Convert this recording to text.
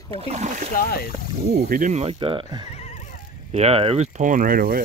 Twice the size. Ooh, he didn't like that. Yeah, it was pulling right away.